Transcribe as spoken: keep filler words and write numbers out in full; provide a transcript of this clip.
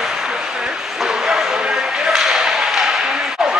First.